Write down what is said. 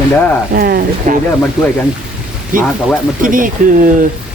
เด้อ FC เด้อมาช่วยกัน มากับแวะมาช่วย ที่นี่คือ